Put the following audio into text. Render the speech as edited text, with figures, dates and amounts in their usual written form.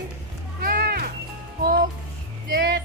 5 6 7